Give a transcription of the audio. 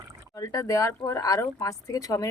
জলটা দেওয়ার পর আরও 5 থেকে 6 মিনিট।